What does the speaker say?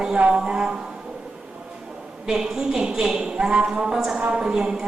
ระยองนะคะ เด็กที่เก่งๆนะคะเขาก็จะเข้าไปเรียนกัน